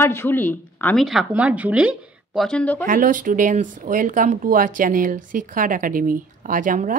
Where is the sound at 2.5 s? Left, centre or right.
Centre.